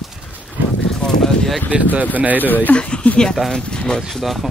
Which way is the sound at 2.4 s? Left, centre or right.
Left.